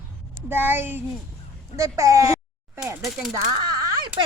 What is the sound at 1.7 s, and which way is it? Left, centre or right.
Speech, right.